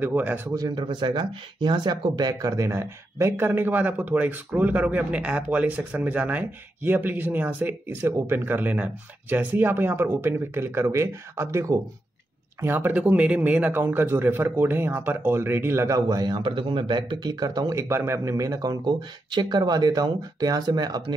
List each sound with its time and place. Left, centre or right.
0.0 s speech: right
0.6 s speech: right
12.5 s speech: right
16.1 s speech: right
16.4 s speech: right
17.8 s speech: right
18.7 s speech: right